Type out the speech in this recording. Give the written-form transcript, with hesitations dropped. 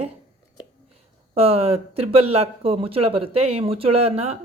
Triple lock ಮುಚ್ಚಳ ಬರುತ್ತೆ. ಈ ಮುಚ್ಚಳನ.